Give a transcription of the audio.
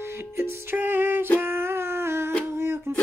It's strange how you can.